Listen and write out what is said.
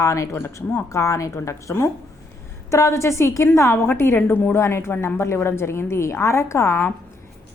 అనేటువంటి అక్షరము, ఆ కా అనేటువంటి అక్షరము. తర్వాత వచ్చేసి కింద 1, 2, 3 అనేటువంటి నెంబర్లు ఇవ్వడం జరిగింది. అరక.